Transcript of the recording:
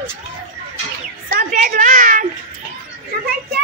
સફેદ વાઘ. સફેદ.